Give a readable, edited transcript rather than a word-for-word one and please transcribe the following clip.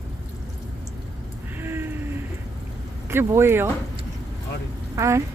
그게 뭐예요? 알이. 알.